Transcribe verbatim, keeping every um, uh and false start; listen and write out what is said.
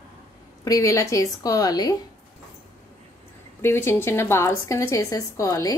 ఇప్పుడు ఇవి ఇలా చేసుకోవాలి. ఇప్పుడు ఇవి చిన్న చిన్న బాల్స్ కింద చేసేసుకోవాలి.